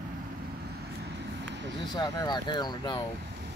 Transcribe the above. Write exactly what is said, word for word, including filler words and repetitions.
'Cause this out there like hair on a dog.